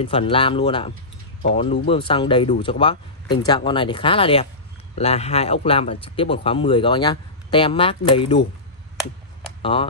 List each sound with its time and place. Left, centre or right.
0.0 s speech: centre
9.6 s speech: centre